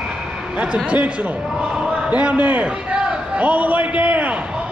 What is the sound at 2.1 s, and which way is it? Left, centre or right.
A man's voice, right.